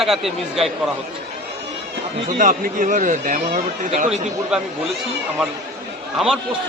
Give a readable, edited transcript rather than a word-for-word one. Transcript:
জায়গাতে মিসগাইড করা হচ্ছে। আপনি কি এবার ডায়মন্ড হারবার থেকে? দেখুন, ইতিপূর্বে আমি বলেছি আমার আমার প্রশ্ন।